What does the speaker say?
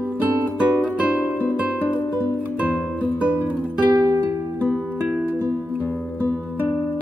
(no speech)